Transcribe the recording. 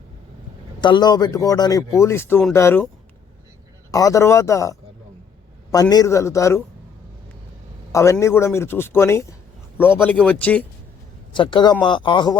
తల్లో పెట్టుకోవడానికి పూలు ఇస్తూ ఉంటారు. ఆ తర్వాత పన్నీరు చల్లుతారు. అవన్నీ కూడా మీరు చూసుకొని లోపలికి వచ్చి చక్కగా మా ఆహ్వానం.